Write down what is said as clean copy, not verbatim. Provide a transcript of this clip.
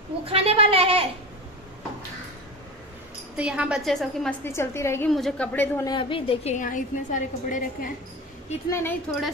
वो खाने वाला है। तो यहाँ बच्चे सबकी मस्ती चलती रहेगी। मुझे कपड़े धोने हैं अभी। देखिए यहाँ इतने सारे कपड़े रखे हैं, इतने नहीं थोड़े।